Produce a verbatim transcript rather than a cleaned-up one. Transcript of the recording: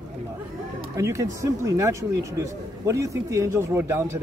Allah. And you can simply, naturally introduce, what do you think the angels wrote down today?